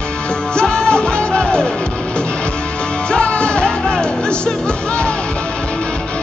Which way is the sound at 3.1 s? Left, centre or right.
Centre.